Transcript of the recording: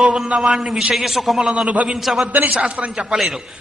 ఉన్నవాణ్ణి విషయ సుఖములను అనుభవించవద్దని శాస్త్రం చెప్పలేదు.